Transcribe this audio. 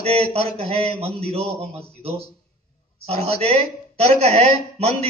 तर्क है मंदिरों और मस्जिदों से, सरहदे तर्क है मंदिर।